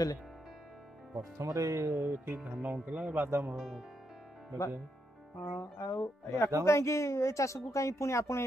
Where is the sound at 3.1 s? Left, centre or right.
Right.